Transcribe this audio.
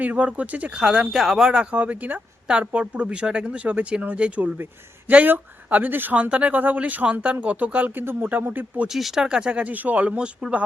নির্ভর করছে যে খাদানকে আবার রাখা হবে কিনা, তারপর পুরো বিষয়টা কিন্তু সেভাবে চেন অনুযায়ী চলবে। যাই হোক, আমি যদি সন্তানের কথা বলি, সন্তান গতকাল কিন্তু মোটামুটি 25টার কাছাকাছি show almost full বা।